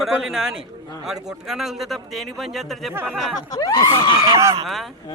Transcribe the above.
కొడాలి నాని ఆడు గుట్టకన్నా వదిలితే తప్ప దేనికి పని చేస్తాడు చెప్పన్నా? ఆ?